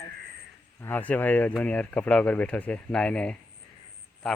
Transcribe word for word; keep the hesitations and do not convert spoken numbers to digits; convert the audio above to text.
આવશે ભાઈ, જો યાર, કપડા વગર બેઠો છે નાઈને.